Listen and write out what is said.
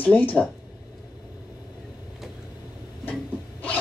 Later.